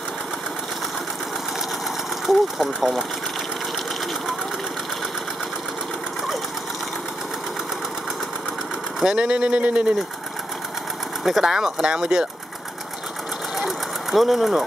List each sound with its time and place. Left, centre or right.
2.2 s speech: centre
9.0 s speech: centre
11.2 s speech: centre
13.6 s sewing machine: centre